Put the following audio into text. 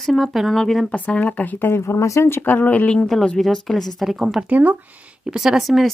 Pero no olviden pasar en la cajita de información, checarlo el link de los videos que les estaré compartiendo. Y pues ahora sí me despido.